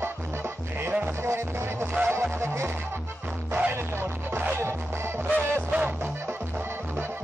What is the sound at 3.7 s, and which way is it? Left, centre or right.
Music, right.